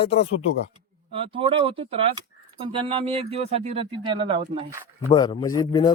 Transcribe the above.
काय त्रास होतो का? थोडा होतो त्रास, पण त्यांना मी एक दिवस आधी रतीब द्यायला लावत नाही. बर, म्हणजे बिना.